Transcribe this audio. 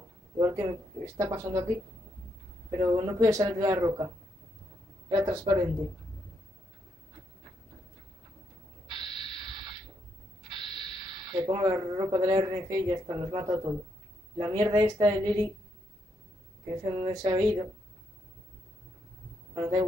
Igual que me está pasando aquí. Pero no podía salir de la roca. Era transparente. Me pongo la ropa de la RNG y ya está, los mato a todos. La mierda esta de Lily, que no sé dónde se ha ido. Bueno, da igual.